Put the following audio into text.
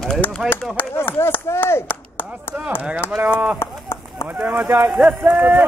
ファイトファイト。頑張れよ。もうちょいもうちょい。